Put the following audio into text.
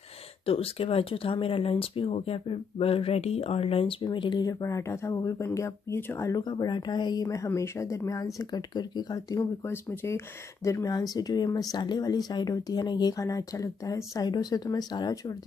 तो उसके बाद जो था मेरा लंच भी हो गया फिर रेडी, और लंच भी मेरे लिए जो पराठा था वो भी बन गया। ये जो आलू का पराठा है ये मैं हमेशा दरमियान से कट करके खाती हूँ, because मुझे दरमियान से जो ये मसाले वाली साइड होती है ना ये खाना अच्छा लगता है। साइडों से तो मैं सारा छोड़।